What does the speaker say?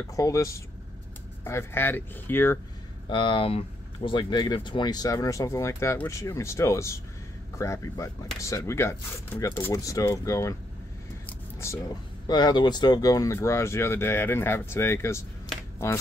The coldest I've had it here was like negative 27 or something like that, which, I mean, still is crappy, but like I said, we got the wood stove going. So, well, I had the wood stove going in the garage the other day. I didn't have it today because honestly,